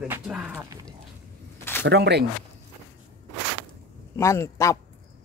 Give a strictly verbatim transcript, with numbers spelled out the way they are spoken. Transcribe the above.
Godong pring. Mantap.